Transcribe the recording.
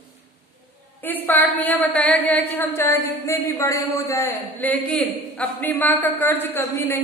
इस पाठ में यह बताया गया है कि हम चाहे जितने भी बड़े हो जाएं, लेकिन अपनी माँ का कर्ज कभी नहीं।